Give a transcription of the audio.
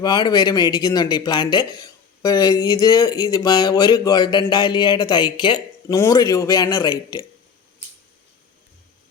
ഒരുപാട് പേര് മേടിക്കുന്നുണ്ട് ഈ പ്ലാന്റ്. ഇത് ഒരു ഗോൾഡൻ ഡാലിയയുടെ തൈക്ക് 100 രൂപയാണ് റേറ്റ്.